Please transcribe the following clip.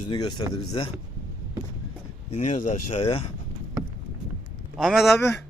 Yüzünü gösterdi bize. İniyoruz aşağıya. Ahmet abi.